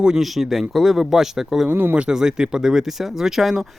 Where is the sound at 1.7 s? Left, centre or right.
Right.